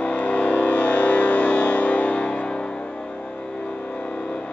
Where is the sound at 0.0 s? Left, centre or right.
Left.